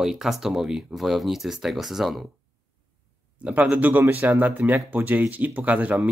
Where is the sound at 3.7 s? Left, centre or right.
Right.